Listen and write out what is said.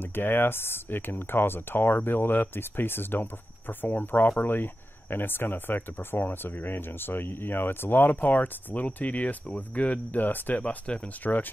The gas, it can cause a tar buildup. These pieces don't perform properly, and it's going to affect the performance of your engine. So, you know, it's a lot of parts, it's a little tedious, but with good step-by-step instructions,